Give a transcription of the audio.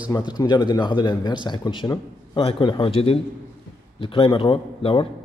Matrix، مجرد انه اخذ ال inverse راح يكون شنو؟ راح يكون حوجد ال Cramer rule lower.